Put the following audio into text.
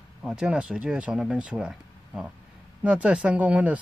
啊，将来水就会从那边出来啊。那在3公分的。